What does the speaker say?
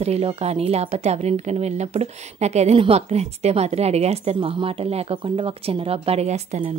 నర్సరీలో కానీ లేకపోతే ఎవరింటికైనా వెళ్ళినప్పుడు నాకు ఏదైనా మొక్క నచ్చితే మాత్రం అడిగేస్తాను, మొహమాటం లేకోకుండా ఒక చిన్న రొబ్బ అడిగేస్తాను.